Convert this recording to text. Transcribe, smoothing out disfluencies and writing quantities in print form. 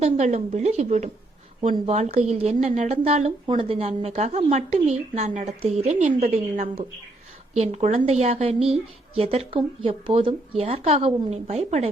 துன்பங்களும் விலகிவிடும். உன் வாழ்க்கையில் என்ன நடந்தாலும் உனது நன்மைக்காக மட்டுமே நான் நடத்துகிறேன் என்பதை நீ நம்பு. என் குழந்தையாக நீ எதற்கும் எப்போதும் யாருக்காகவும் நீ பயப்பட.